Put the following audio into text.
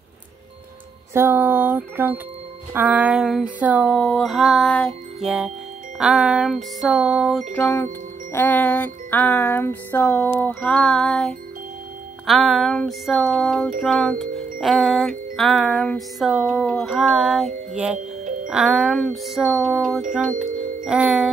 So drunk, I'm so high, yeah. I'm so drunk and I'm so high. I'm so drunk and I'm so high, yeah. I'm so drunk and